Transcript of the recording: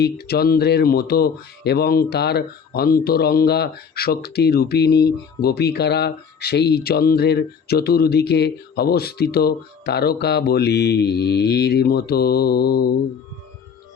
চন্দ্রের মতো এবং তার অন্তরঙ্গা শক্তিরূপিণী গোপিকারা সেই চন্দ্রের চতুর্দিকে অবস্থিত তারকাবলীর মতো।